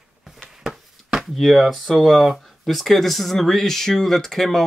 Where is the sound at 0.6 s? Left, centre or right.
Centre.